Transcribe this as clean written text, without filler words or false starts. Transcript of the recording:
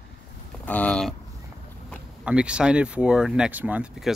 I'm excited for next month because